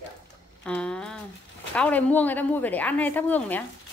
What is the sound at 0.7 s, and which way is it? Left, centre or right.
A woman's voice, centre.